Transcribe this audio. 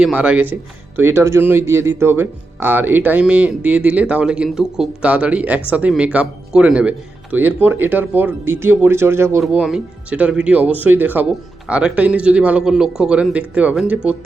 মারা গেছে, তো এটার জন্যই দিয়ে দিতে হবে। আর এই টাইমে দিয়ে দিলে তাহলে কিন্তু খুব তাড়াতাড়ি একসাথে মেকআপ করে নেবে। তো এরপর এটার পর দ্বিতীয় পরিচর্যা করব আমি, সেটার ভিডিও অবশ্যই দেখাবো। আর একটা জিনিস যদি ভালো করে লক্ষ্য করেন দেখতে পাবেন যে প্রত্যেক